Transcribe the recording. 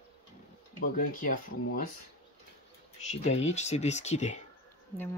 Băgăm cheia frumos și de aici se deschide.